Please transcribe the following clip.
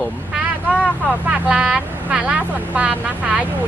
ค่ะก็ขอฝากร้านหมาล่าสวนปาล์มนะคะ อยู่